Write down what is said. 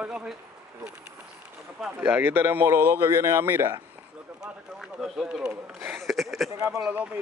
Y aquí tenemos los dos que vienen a mirar. Nosotros.